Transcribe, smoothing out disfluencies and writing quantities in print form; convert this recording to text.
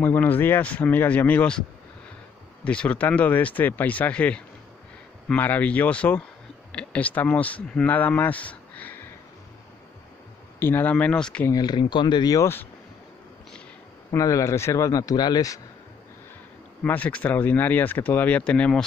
Muy buenos días, amigas y amigos. Disfrutando de este paisaje maravilloso. Estamos nada más y nada menos que en el Rincón de Dios, una de las reservas naturales más extraordinarias que todavía tenemos.